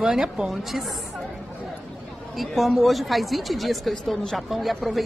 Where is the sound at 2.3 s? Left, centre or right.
Centre.